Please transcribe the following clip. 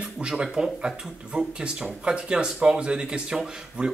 Où je réponds à toutes vos questions. Vous pratiquez un sport, vous avez des questions, vous voulez